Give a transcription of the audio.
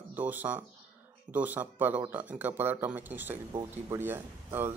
डोसा, परोठा। इनका paratha making style बहुत ही बढ़िया है और।